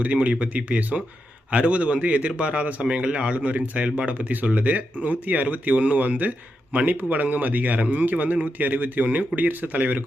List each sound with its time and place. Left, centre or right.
0.0 s a man's voice: right